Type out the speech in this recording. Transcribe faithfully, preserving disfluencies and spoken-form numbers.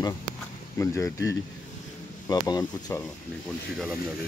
Nah, menjadi lapangan futsal. Nah, ini kondisi dalamnya guys.